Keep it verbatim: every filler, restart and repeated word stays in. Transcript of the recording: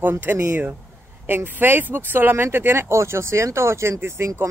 Contenido. En Facebook solamente tiene ochocientos ochenta y cinco.